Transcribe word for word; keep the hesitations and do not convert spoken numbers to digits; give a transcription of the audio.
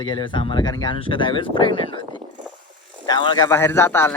गेल्या वेळेस आम्हाला, कारण की अनुष्का त्यावेळेस प्रेग्नंट होती, त्यामुळे काय बाहेर जाता आलं.